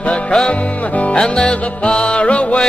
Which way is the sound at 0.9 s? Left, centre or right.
Left.